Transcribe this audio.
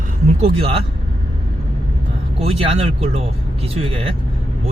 물고기가 꼬이지 않을 걸로 기수역에.